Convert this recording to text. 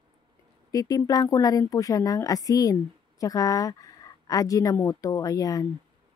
Titimplahan ko na rin po siya ng asin, tsaka Ajinomoto, ayan.